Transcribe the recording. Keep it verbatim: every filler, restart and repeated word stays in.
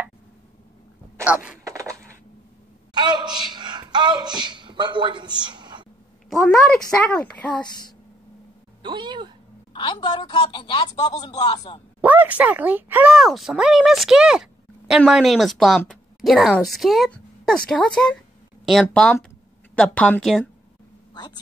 Oh. Ouch! Ouch! My organs. Well, not exactly, because... Who are you? I'm Buttercup, and that's Bubbles and Blossom. Well, exactly. Hello, so my name is Skid. And my name is Bump. You know, Skid, the skeleton. And Bump, the pumpkin. What?